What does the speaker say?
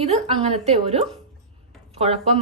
ഇത് അങ്ങനത്തെ ഒരു കുഴപ്പം.